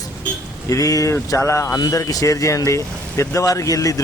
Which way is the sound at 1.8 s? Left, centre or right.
Left.